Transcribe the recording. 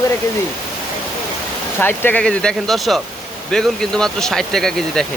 করে কেজি? 60 টাকা কেজি। দেখেন দর্শক, বেগুন কিন্তু মাত্র 60 টাকা কেজি। দেখেন।